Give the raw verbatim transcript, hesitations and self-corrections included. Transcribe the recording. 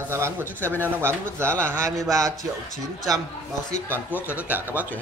Giá bán của chiếc xe bên em đang bán mức giá là hai mươi ba triệu chín trăm, bao ship toàn quốc cho tất cả các bác chuyển.